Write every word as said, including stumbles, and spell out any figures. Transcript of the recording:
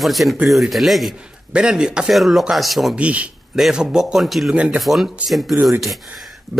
Defoon seen priorité. Léegi beneen bi, affaire location bi day fa bokkoon ci lu ngeen defoon seen priorité.